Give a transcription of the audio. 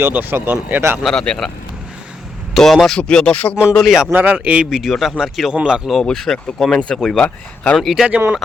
দর্শকগণ, এটা আপনারা দেখরা। তো আমার সুপ্রিয় দর্শক মণ্ডলী, আপনারা এই ভিডিওটা আপনার কীরকম লাগলো অবশ্যই একটু কমেন্টসে কইবা, কারণ এটা যেমন।